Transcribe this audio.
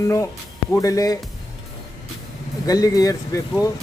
ಕೂಡಲೇ ಗಲ್ಲಿಗೆ ಏರಿಸಬೇಕು.